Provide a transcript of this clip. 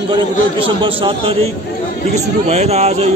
गरेको थियो। डिसेम्बर 7 तारिकदेखि सुरु भएर आज।